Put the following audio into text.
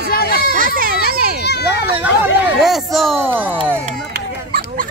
Dale, dale. ¡Eso!